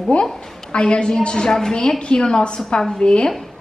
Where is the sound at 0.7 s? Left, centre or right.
Left.